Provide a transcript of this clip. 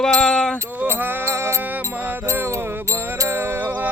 तो हा माधव बरवा.